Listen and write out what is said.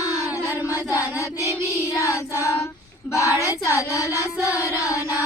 धर्म जाणते वीराचा, बाळ चालला सरना.